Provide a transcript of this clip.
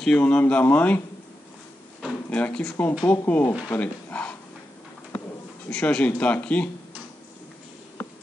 Aqui o nome da mãe. Aqui ficou um pouco... Peraí. Deixa eu ajeitar aqui.